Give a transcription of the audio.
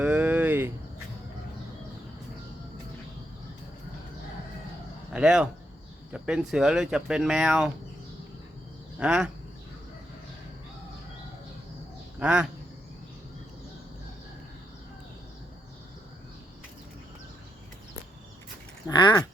ย มาเร็ว จะเป็นเสือหรือจะเป็นแมว ฮะ มา มา